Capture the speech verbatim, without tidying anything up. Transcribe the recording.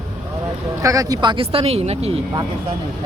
কাকা কি পাকিস্তানি নাকি? পাকিস্তানি।